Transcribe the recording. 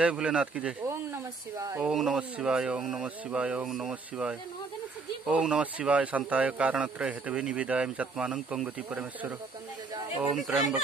जय भोलेनाथ की जय। ओम नमः शिवाय। ओम नमः शिवाय। ओम नमः शिवाय। ओम नमः शिवाय। ओम नमः शिवाय। शान्ताय कारणत्रय हेतवे निवेदयामि चात्मानं त्वं गति परमेश्वर। ओम त्र्यंबक।